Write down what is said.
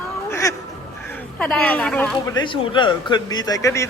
ถ้าได้อันนั้นนะ ดูกูมันได้ชุดอ่ะคือดีใจก็ดี